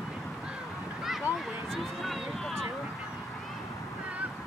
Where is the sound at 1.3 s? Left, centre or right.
Right.